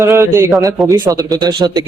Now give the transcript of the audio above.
এখানে খুবই সতর্কতার সাথে।